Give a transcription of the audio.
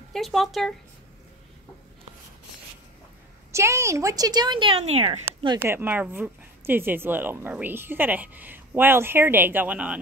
There's Walter. Jane, what you doing down there? Look at this is little Marie. You got a wild hair day going on.